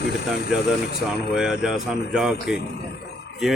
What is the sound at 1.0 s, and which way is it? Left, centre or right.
Speech, centre.